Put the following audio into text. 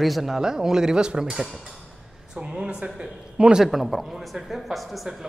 ரீசன்னால உங்களுக்கு reverse pyramid technique. So 3 set. 3 set பண்ண போகிறோம். 3 set. First settle.